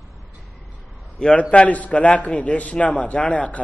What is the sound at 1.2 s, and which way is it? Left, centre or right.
A man's voice, centre.